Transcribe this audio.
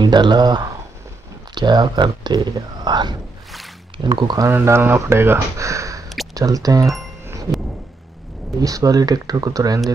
डाला, क्या करते यार, इनको खाना डालना पड़ेगा। चलते हैं, इस वाले ट्रैक्टर को तो रहने।